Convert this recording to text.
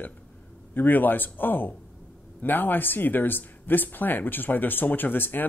You realize, oh, now I see there's this plant, which is why there's so much of this animal.